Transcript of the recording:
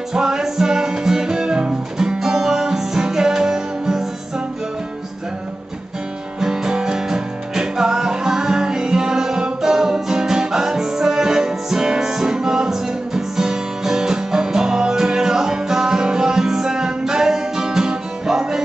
Twice afternoon, once again as the sun goes down. If I had a yellow boat, I'd sail it to St. Martin's. I'd moor it up by White Sand Bay, bobbing.